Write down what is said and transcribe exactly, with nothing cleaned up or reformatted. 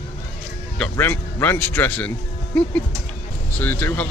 Got ranch dressing. So you do have